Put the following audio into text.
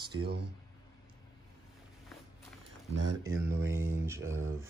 Still not in the range of